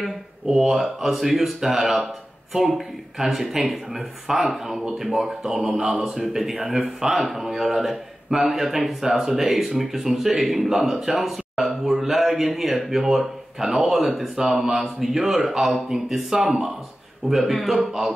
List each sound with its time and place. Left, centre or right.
0.5 s a man's voice: centre